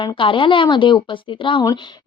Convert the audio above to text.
कार्यालयामध्ये उपस्थित राहून.